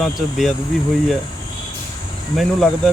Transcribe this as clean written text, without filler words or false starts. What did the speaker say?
چ بے ادبی ہوئی ہے۔ مینوں لگدا۔